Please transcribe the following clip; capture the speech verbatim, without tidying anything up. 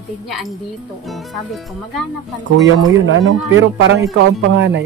Niya andito. Oh. Sabi ko, maghanap pa. Kuya mo yun, ano? Pero parang ikaw ang panganay.